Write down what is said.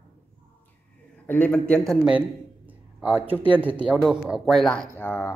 Anh Lê Văn Tiến thân mến, trước tiên thì Tỷ Auto quay lại.